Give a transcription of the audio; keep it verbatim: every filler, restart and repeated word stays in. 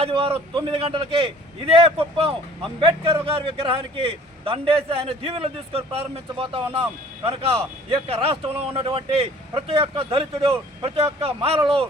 ఆదివారం తొమ్మిది గంటలకి ఇదే కుప్పం అంబేద్కర్ గారి విగ్రహానికి దండేసి ఆయన దీవెనలు తీసుకొని ప్రారంభించబోతా ఉన్నాం. కనుక ఈ యొక్క రాష్ట్రంలో ఉన్నటువంటి ప్రతి ఒక్క దళితుడు, ప్రతి ఒక్క మాలలో.